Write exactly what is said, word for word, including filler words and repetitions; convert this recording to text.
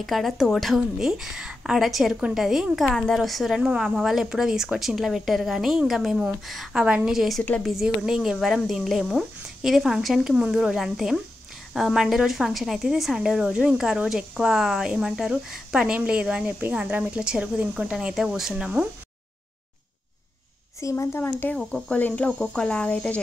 ఇక్కడ తోట ఉంది, ఆడ చెరుకు ఉంటుంది. ఇంకా అందరు వస్తారని మా అమ్మ వాళ్ళు ఎప్పుడో తీసుకొచ్చి ఇంట్లో పెట్టారు. కానీ ఇంకా మేము అవన్నీ చేసి ఇట్లా బిజీగా ఉండి ఇంకెవ్వరం తినలేము. ఇది ఫంక్షన్కి ముందు రోజు అంతే. మండే రోజు ఫంక్షన్ అయితే ఇది సండే రోజు. ఇంకా ఆ రోజు ఎక్కువ ఏమంటారు పనేం లేదు అని చెప్పి అందరం ఇట్లా చెరుకు తినుకుంటానైతే కూర్చున్నాము. సీమంతం అంటే ఒక్కొక్కరి ఇంట్లో ఒక్కొక్కలాగైతే.